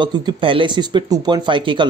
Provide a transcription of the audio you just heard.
क्योंकि पहले से इस पे 2.5K का।